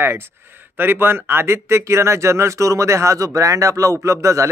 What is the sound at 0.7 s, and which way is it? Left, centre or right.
Speech, right.